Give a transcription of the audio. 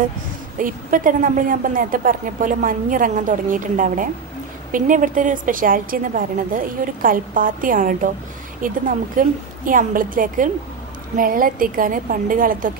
ഇപ്പം തന്നെ ഞാൻ നേരത്തെ പറഞ്ഞ പോലെ മഞ്ഞിറങ്ങാൻ തുടങ്ങിയിട്ടുണ്ട് അവിടെ. പിന്നെ ഇവിടുത്തെ ഒരു സ്പെഷ്യാലിറ്റി എന്ന് പറയുന്നത് ഈ ഒരു കൽപ്പാത്തിയാണ് കേട്ടോ. ഇത് നമുക്ക് ഈ അമ്പലത്തിലേക്ക് വെള്ളം എത്തിക്കാൻ പണ്ട് കാലത്തൊക്കെ.